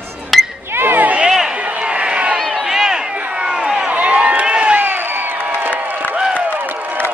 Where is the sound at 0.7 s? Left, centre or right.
Right.